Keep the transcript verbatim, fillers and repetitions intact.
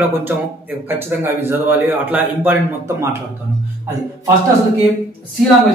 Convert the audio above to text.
కొంచెం ఖచ్చితంగా అవి చదవాలి, అట్లా ఇంపార్టెంట్ మొత్తం మాట్లాడతాను. అది ఫస్ట్ అసలుకి సి లాంగ్వేజ్.